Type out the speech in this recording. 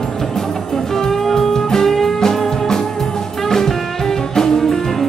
(no speech)